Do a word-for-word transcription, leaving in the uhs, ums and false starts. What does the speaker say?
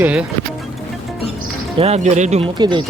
જરાક જો રેઢું મૂકી દે.